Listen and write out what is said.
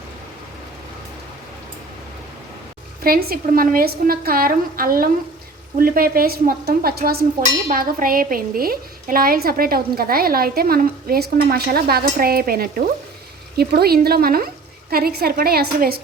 Friends, ఇప్పుడు మనం వేసుకున్న కారం, అల్లం, ఉల్లిపాయ పేస్ట్ మొత్తం పచ్చివాసన పోయి బాగా ఫ్రై అయిపోయింది. ఇలా ఆయిల్ సపరేట్ అవుతుంది కదా, ఇలా అయితే మనం వేసుకున్న మసాలా బాగా ఫ్రై అయిపోయినట్టు. ఇప్పుడు ఇందులో మనం కర్రీకి సరిపడా ఎసరు వేసుకుందాం.